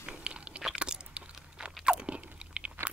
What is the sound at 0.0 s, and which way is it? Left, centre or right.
Biting, right.